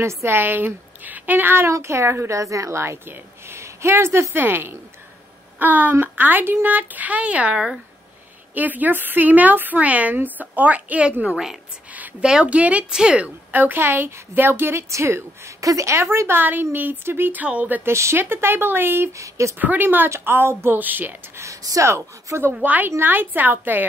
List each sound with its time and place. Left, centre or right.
0.0 s a woman's voice: right
1.7 s a woman's voice: right
7.5 s a woman's voice: centre
8.5 s a woman's voice: right
11.9 s a sound: right
12.3 s a woman's voice: centre
13.5 s a woman's voice: right
15.6 s a woman's voice: right
17.8 s a woman's voice: right
19.1 s speech: right
19.6 s a woman's voice: right
21.4 s speech: right
22.5 s a woman's voice: right